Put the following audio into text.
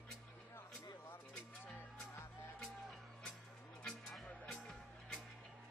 You hear a lot of people say it and they're not happy. I've heard that too.